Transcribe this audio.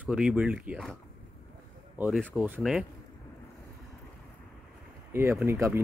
इसको रीबिल्ड किया था और इसको उसने ये अपनी काबीना।